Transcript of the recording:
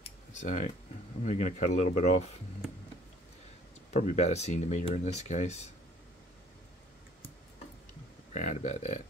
So I'm going to cut a little bit off. It's probably about a centimeter in this case. Round about that.